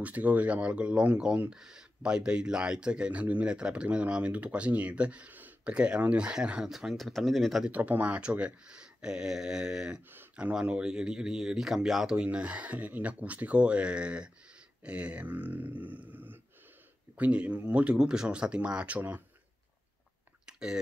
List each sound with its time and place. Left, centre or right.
0.0 s speech: right; by 7.7 s centre
7.7 s speech: centre
20.4 s chewing: centre